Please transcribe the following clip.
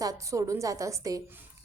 सोडून जात असते.